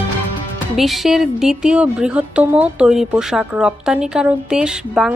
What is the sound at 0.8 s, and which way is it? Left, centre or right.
Speech, centre.